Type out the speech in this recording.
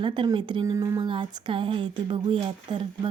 चला तर मैत्रिणींनो, मग आज काय आहे ते बघूयात. तर.